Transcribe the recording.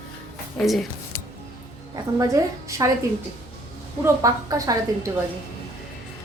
এই যে এখন বাজে 3:30, পুরো পাক্কা 3:30 বাজে।